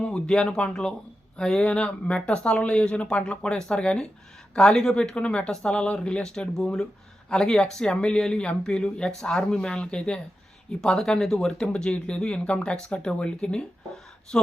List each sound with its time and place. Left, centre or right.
0.0 s speech: centre